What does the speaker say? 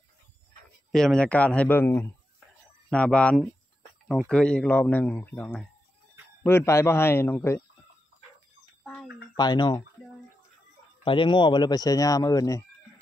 ປ່ຽນບັນຍາກາດໃຫ້ເບິ່ງໜ້າບ້ານນ້ອງເກີຍອີກລອບໜຶ່ງພີ່ນ້ອງເອີຍ. ມື້ອື່ນໄປບໍ່ໄຮ່ນ້ອງເກີຍ? ໄປ. ໄປເນາະ. ໂດຍ. ໄປລ້ຽງງົວບໍ່ ຫຼືໄປເສຍຫຍ້າມື້ອື່ນນີ້?